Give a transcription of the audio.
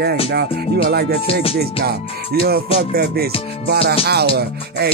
Gang, dog. You gonna like that check bitch, dog. You don't fuck that bitch about an hour. Hey.